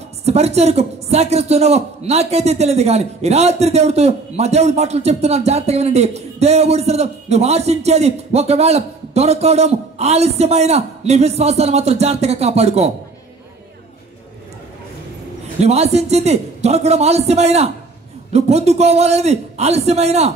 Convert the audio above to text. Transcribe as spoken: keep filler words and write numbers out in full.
పరిచర్యకు సేకరిస్తున్నావో నాకైతే తెలియదు. కానీ ఈ రాత్రి దేవుడితో మా దేవుడి మాటలు చెప్తున్నాను, జాగ్రత్తగా వినండి. దేవుడి సన్నిధిలో నువ్వు ఆశించేది ఒకవేళ దొరకడం ఆలస్యమైన నీ విశ్వాసాన్ని మాత్రం జాగ్రత్తగా కాపాడుకో. నువ్వు ఆశించింది దొరకడం ఆలస్యమైన, నువ్వు పొందుకోవాలనేది ఆలస్యమైన.